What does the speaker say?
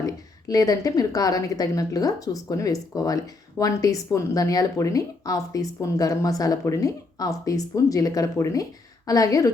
లేదంటే మీరు కారానికి తగినట్లుగా చూసుకొని వేసుకోవాలి. 1 టీ స్పూన్ ధనియాల పొడిని, half tea spoon garam masala పొడిని, half tea spoon జీలకర్ర పొడిని, అలాగే.